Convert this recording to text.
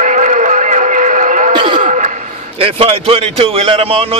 At 5:22, we let them all know.